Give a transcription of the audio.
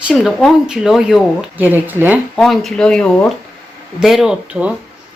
Şimdi 10 kilo yoğurt gerekli. 10 kilo yoğurt, dereotu,